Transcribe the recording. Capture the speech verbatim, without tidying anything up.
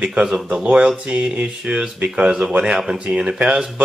Because of the loyalty issues, because of what happened to you in the past. But